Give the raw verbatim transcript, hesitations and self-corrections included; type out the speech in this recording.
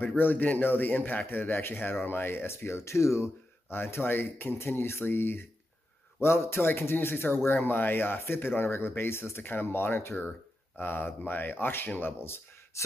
But really didn't know the impact that it actually had on my S P O two uh, until I continuously, well, until I continuously started wearing my uh, Fitbit on a regular basis to kind of monitor uh, my oxygen levels.